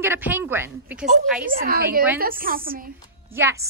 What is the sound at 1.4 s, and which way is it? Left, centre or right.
A woman's voice, right.